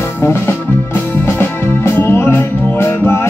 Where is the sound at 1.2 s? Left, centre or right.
Left.